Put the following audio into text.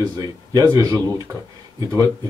Язве желудка и